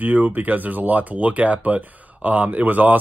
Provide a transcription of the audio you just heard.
View because there's a lot to look at, but it was awesome.